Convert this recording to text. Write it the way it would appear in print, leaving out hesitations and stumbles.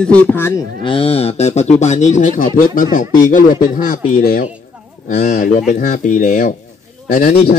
ซีพันแต่ปัจจุบันนี้ใช้เขาเพชรมา2 ปีก็รวมเป็น5 ปีแล้ว รวมเป็น5 ปีแล้ว ดังนั้นนี่ใช้